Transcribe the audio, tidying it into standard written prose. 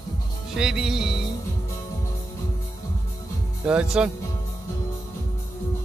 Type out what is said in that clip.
Shady. You alright, son?